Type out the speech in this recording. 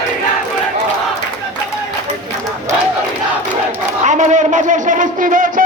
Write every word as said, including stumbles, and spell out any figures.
আমাদের মাঝে এসে উপস্থিত হয়েছে।